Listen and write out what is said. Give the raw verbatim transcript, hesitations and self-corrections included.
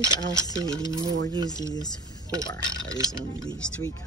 I don't see any more. Usually there's four, but there's only these three.